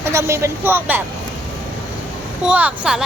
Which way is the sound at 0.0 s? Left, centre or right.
Centre.